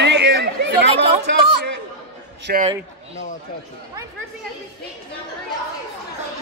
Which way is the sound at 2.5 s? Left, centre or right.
Right.